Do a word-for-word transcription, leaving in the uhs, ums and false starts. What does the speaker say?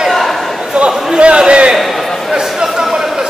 현석아 흔들어야 돼.